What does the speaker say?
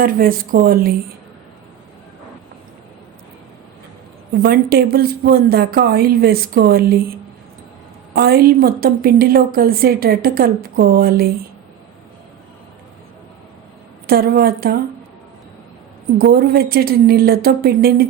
వేసుకోవాలి. 1 table spoon దాకా oil వేసుకోవాలి. ఆయిల్ మొత్తం పిండిలో కలిసేటట్టు కలుపుకోవాలి. తర్వాత గోరువెచ్చటి నీళ్ళతో పిండిని